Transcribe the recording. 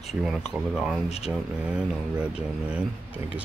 If you want to call it orange Jumpman or red Jumpman, I think it's